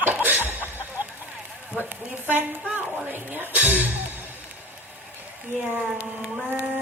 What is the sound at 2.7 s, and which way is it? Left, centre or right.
Speech, right.